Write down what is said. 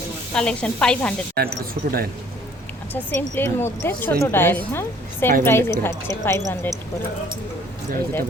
Collection 500। ছোট dial. আচ্ছা, সিম্পলির মধ্যে ছোট ডায়াল, হ্যাঁ, সেম প্রাইসে থাকছে 500 করে। যেটা।